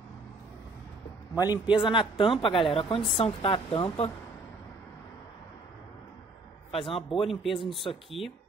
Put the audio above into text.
Uma limpeza na tampa, galera. A condição que tá a tampa. Fazer uma boa limpeza nisso aqui.